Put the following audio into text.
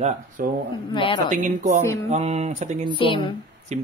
So, Meron. Sa tingin ko ang SIM. Sa tingin ko SIM. SIM.